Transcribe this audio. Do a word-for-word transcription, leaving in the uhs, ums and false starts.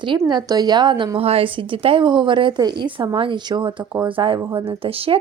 Потрібне, то я намагаюся дітей вговорити і сама нічого такого зайвого не тащити.